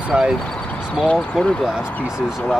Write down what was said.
Side small quarter glass pieces allow.